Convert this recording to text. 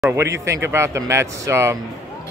What do you think about the Mets?